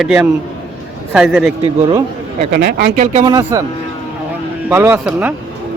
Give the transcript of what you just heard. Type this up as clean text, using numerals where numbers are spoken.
Medium সাইজের একটি গরু এখানে। আঙ্কেল কেমন আছেন? ভালো আছেন না?